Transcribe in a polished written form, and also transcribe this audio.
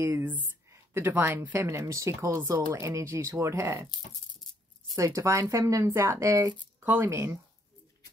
Is the Divine Feminine. She calls all energy toward her. So Divine Feminine's out there, call him in.